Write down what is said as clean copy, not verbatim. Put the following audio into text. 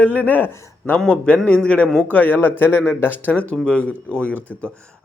ನಮ್ಮ ಬೆನ್ನು ಹಿಂದ್ಗಡೆ ಮುಖ ಎಲ್ಲ ತಲೆನೇ ಡಸ್ಟನ್ನೇ ತುಂಬಿ ಹೋಗಿರ್ತಿತ್ತು.